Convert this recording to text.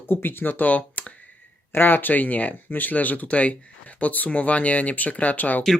Kupić, no to raczej nie. Myślę, że tutaj podsumowanie nie przekracza kilku.